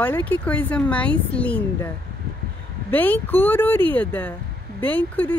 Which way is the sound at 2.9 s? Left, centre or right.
Centre.